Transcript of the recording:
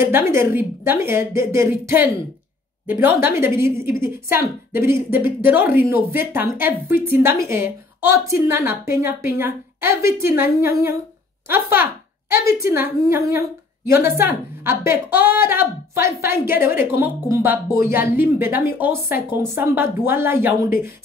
That mean they return. That mean they be Sam, they don't renovate them everything. That mean all thing na penya penya, everything na nyang nyang. Afa, everything na nyang nyang. You understand? I beg all that fine fine get away they come up Kumba, Boya, Limbe, that mean all side Nkongsamba, Douala, Yaoundé.